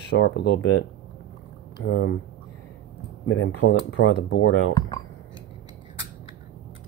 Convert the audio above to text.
Sharp a little bit. Maybe I'm pulling pry the board out.